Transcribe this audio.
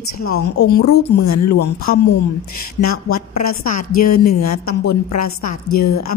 ฉลององค์รูปเหมือนหลวงพ่อมุม ณ วัดปราสาทเยอเหนือ ตำบลปราสาทเยอ